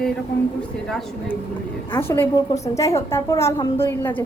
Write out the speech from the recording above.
এরকম করছি, এটা আসলে ভুল। আসলে ভুল করছেন। যাই হোক, তারপর আলহামদুলিল্লাহ যে।